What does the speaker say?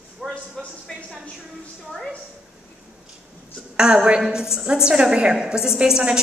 Was this based on true stories? Let's start over here. Was this based on a